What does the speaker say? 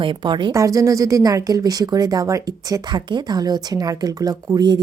হয়ে পড়ে। তার জন্য যদি নারকেল বেশি করে দেওয়ার ইচ্ছে থাকে তাহলে হচ্ছে নারকেলগুলো কুড়িয়ে।